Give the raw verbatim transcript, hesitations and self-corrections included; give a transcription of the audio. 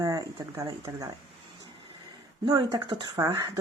I tak dalej, i tak dalej. No i tak to trwa.